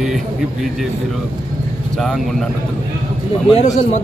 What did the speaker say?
బీజేపీలో స్ట్రాంగ్ ఉన్నందుకు. బీఆర్ఎస్.